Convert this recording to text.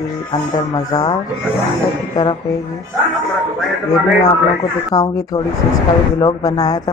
अंदर मज़ार अंदर की तरफ है ये भी मैं आप लोगों को दिखाऊंगी थोड़ी सी, इसका भी व्लॉग बनाया था।